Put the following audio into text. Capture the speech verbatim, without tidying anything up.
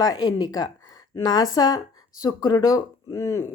ఎన్నిక. నాసా శుక్రుడు.